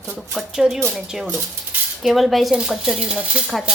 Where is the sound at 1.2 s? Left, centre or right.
Right.